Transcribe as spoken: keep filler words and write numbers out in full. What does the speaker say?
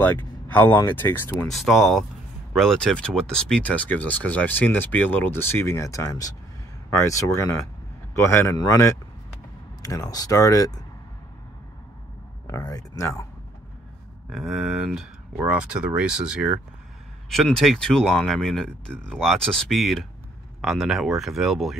Like how long it takes to install relative to what the speed test gives us, 'cause I've seen this be a little deceiving at times. All right, so we're gonna go ahead and run it, and I'll start it. All right, now, and we're off to the races here. Shouldn't take too long. I mean, lots of speed on the network available here.